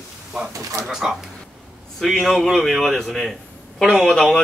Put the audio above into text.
はどっかありますか？次のグルメはですね、これもまた同